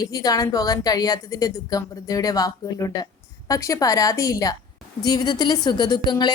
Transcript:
ഡൽഹി കാണാൻ പോകാൻ കഴിയാത്തതിന്റെ ദുഃഖം വൃദ്ധയുടെ വാക്കുകളിലുണ്ട്. പക്ഷെ പരാതിയില്ല. ജീവിതത്തിലെ സുഖദുഃഖങ്ങളെ.